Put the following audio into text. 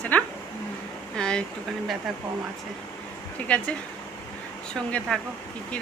না? হ্যাঁ, একটুখানি ব্যথা কম আছে। ঠিক আছে, সঙ্গে থাকো, কী কী।